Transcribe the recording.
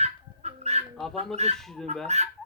Kafamızı şişirdin be.